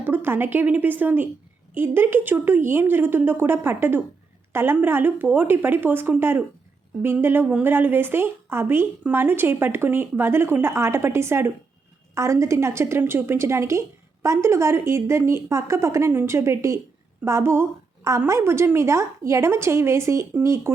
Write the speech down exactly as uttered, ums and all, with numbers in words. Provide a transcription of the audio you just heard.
అప్పుడు తనకే వినిపిస్తోంది. ఇద్దరికి చుట్టూ ఏం జరుగుతుందో కూడా పట్టదు. తలంబ్రాలు పోటీ పడి పోసుకుంటారు. బిందెలో ఉంగరాలు వేస్తే అభి మను చేయి పట్టుకుని వదలకుండా ఆట పట్టిస్తాడు. అరుంధతి నక్షత్రం చూపించడానికి పంతులు గారు ఇద్దరిని పక్క పక్కన నుంచోబెట్టి, బాబు, అమ్మాయి భుజం మీద ఎడమ చేయి వేసి నీ కుడి